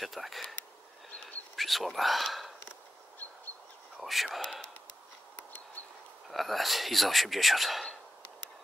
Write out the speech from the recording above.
Tak. Przysłona. 8. A nawet i za 80.